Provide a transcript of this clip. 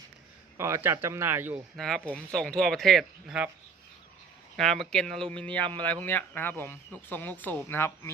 ก็จัดจำหน่ายอยู่นะครับผมส่งทั่วประเทศนะครับ งานมาเกนอลูมิเนียมอะไรพวกเนี้ยนะครับผมลูกทรงลูกสูบนะครับมี